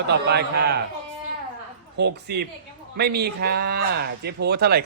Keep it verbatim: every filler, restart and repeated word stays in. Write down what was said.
ต่อไปค่ะ หกสิบไม่มีค่ะ เจ๊โพเท่าไหร่